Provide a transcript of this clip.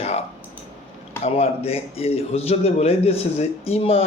আমার এই হুজরতে বলেই দিয়েছে যে।